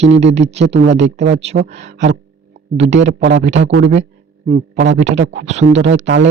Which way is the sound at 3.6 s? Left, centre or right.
Right.